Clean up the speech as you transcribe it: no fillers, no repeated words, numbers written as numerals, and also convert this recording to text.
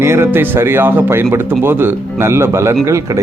நேரத்தை சரியாக பயன்படுத்தும் போது நல்ல பலன்கள் கிடைக்கும்.